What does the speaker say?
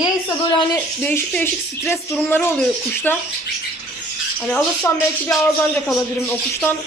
Niyeyse böyle hani değişik değişik stres durumları oluyor kuşta. Hani alırsam belki bir ağız ancak alabilirim o kuştan.